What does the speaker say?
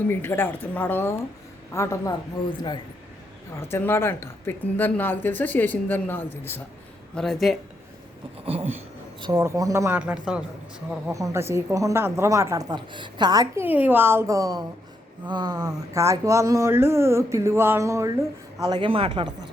మీ ఇంటికాడ ఎవడు తిన్నాడో అంటున్నారు మా వదినాళ్ళు. ఎవడు తిన్నాడంట, పెట్టిందని నాకు తెలుసా, చేసిందని నాకు తెలుసా. మరి అదే చూడకుండా మాట్లాడతారు, చూడకుండా చేయకుండా అందరూ మాట్లాడతారు. కాకి వాళ్ళదో, కాకి వాళ్ళనోళ్ళు పిల్లి వాళ్ళనోళ్ళు అలాగే మాట్లాడతారు.